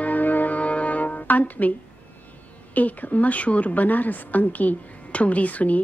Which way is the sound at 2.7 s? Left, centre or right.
Left.